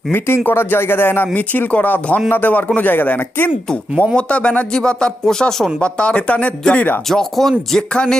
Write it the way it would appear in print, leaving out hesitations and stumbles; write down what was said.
Meeting করার জায়গা দেয় না, মিছিল করা, ধর্ণা দেওয়ার কোনো জায়গা দেয় না। কিন্তু মমতা ব্যানার্জি বা তার প্রশাসন বা তার নেতা নেত্রীরা যখন যেখানে